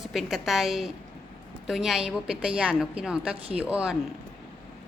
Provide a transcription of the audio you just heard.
สิเป็นกระต่าย ตัวใหญ่บ่เป็นตาย้านดอกพี่น้องแต่ขี้อ้อน